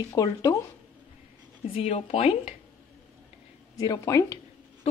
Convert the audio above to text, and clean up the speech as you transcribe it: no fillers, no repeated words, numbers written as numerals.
Equal to 0.02.